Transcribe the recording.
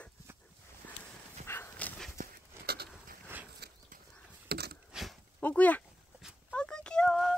오구야. 아구 귀여워.